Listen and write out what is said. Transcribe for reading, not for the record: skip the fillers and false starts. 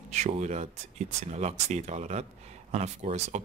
Show that it's in a lock state, all of that. And of course, up